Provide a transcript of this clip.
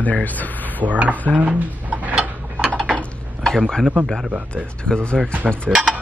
There's 4 of them. Okay, I'm kind of bummed out about this because those are expensive.